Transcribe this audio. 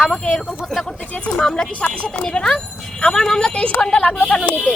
আমাকে এরকম হত্যা করতে চেয়েছে, মামলা কি সাথে সাথে নেবে না? আমার মামলা 23 ঘন্টা লাগলো কেন নিতে?